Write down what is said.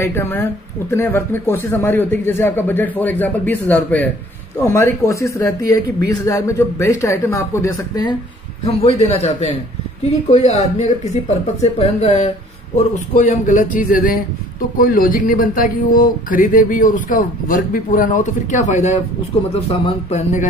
Item है उतने worth में कोशिश हमारी होती है कि जैसे आपका budget for example 20,000 रुपये है, तो हमारी कोशिश रहती है कि 20,000 में जो बेस्ट आइटम आपको दे सकते हैं हम वही देना चाहते हैं। क्योंकि कोई आदमी अगर किसी पर्पज से पहन रहा है और उसको ही हम गलत चीज़ दे दें तो कोई लॉजिक नहीं बनता कि वो खरीदे भी और उसका वर्क भी पूरा ना हो, तो फिर क्या फ़ायदा है उसको मतलब सामान पहनने का।